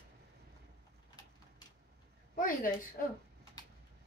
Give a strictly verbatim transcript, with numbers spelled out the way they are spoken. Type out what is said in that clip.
Where are you guys? Oh.